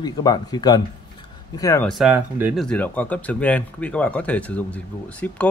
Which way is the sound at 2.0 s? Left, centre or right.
Centre.